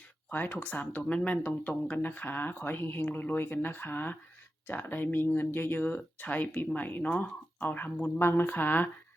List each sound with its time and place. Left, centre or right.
0.3 s speech: left